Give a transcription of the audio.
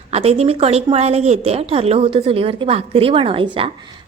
आता इथे मी कणिक मळायला घेते. ठरलं होतं चुलीवरती भाकरी बनवायचा.